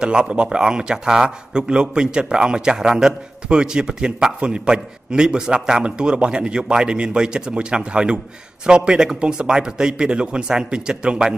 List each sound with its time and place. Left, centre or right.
0.0 s speech: centre